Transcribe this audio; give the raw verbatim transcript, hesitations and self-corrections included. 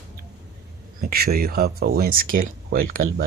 Make sure you have a weighing scale while calibrating.